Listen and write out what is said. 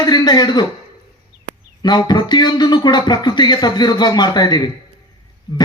ಹಿಡಿದು ನಾವು ಪ್ರತಿಯೊಂದನ್ನು ಕೂಡ ಪ್ರಕೃತಿಗೆ ತದ್ವಿರುದ್ಧವಾಗಿ ಮಾಡ್ತಾ ಇದ್ದೀವಿ.